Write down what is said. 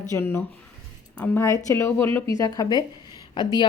জন্য। আমার ভাইয়ের ছেলেও বললো পিৎজা খাবে, আর দিয়া।